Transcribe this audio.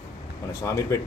మన షామీర్పేట్.